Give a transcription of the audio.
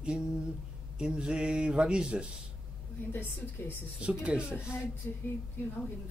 In the וואַליזעס. In the suitcases. Suitcases. People had hidden.